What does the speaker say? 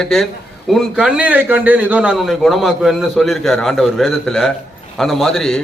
கேட்டேன், உன் கண்ணீரை கண்டேன், இதோ நான் உன்னை குணமாக்குவேன்னு சொல்லியிருக்காரு ஆண்டவர் வேதத்துல. அந்த மாதிரி.